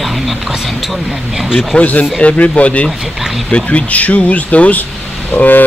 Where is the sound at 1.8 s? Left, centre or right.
Left.